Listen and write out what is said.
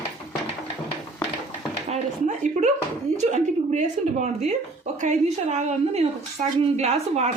Oil వస్తుందా? ఇప్పుడు కొంచెం అంటే ఇప్పుడు వేసుకుంటే బాగుంటుంది. ఒక 5 నిమిషాలు ఆగాను. నేను ఒక సగం గ్లాసు వాటర్.